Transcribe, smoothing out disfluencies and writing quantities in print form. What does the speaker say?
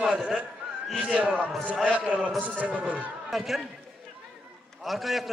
Vadede diz yaralanması, ayak yaralanması sebep olur. Derken arka ayakta.